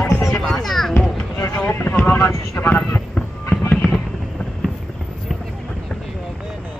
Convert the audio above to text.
멈추지 마시고 계속 걸어가 주시기 바랍니다.